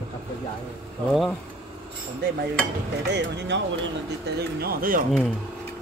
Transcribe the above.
Ờ. Còn đây mày để đây nó nhỏ nhỏ thôi rồi. Ừ.